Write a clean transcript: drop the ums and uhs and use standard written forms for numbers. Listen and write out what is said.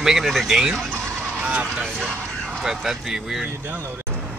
Making it a game? I have no idea. But that'd be weird. You download it.